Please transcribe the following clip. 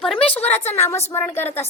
परमेश्वराचं नामस्मरण करत असतात.